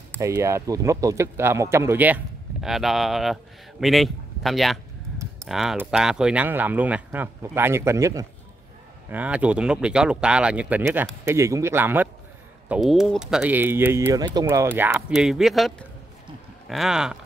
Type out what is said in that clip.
Thì chùa Tùng Núp tổ chức 100 đồ ve mini tham gia. Lục Ta phơi nắng làm luôn nè, Lục Ta nhiệt tình nhất. Chùa Tùng Núp thì có Lục Ta là nhiệt tình nhất à, cái gì cũng biết làm hết, tủ gì gì nói chung là gạp gì biết hết.